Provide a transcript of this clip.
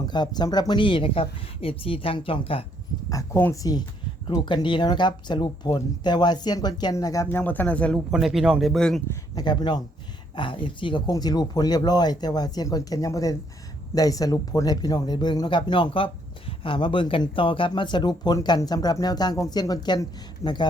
ครับสำหรับมื้อนี้นะครับ FC ทางช่องกะ คงสิรู้กันดีแล้วนะครับ สรุปผลแต่ว่าเซียนขอนแก่นนะครับ ยังบ่ทันได้สรุปผลให้พี่น้องได้เบิ่งนะครับพี่น้องFC ก็คงสิรู้ผลเรียบร้อย แต่ว่าเซียนขอนแก่นยังบ่ได้สรุปผลให้พี่น้องได้เบิ่งนะครับ พี่น้องก็ มาเบิ่งกันต่อครับมาสรุปผลกันสำหรับแนวทางของเซียนขอนแก่นนะครับ